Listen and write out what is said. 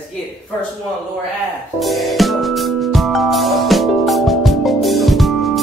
Let's get it. First one, lower abs. There you go. 1, 2.